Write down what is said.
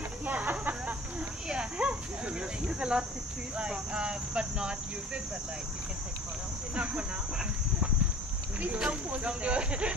Yeah. Yeah. There's a lot to choose Like, from. But not use it, but like you can take photo. Enough for now. Please don't pause. Don't do it.